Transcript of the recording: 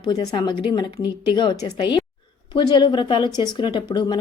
పూజా సామాగ్రి మనకు నీట్గా వచ్చేస్తాయి. పూజలు వ్రతాలు చేసుకునేటప్పుడు మన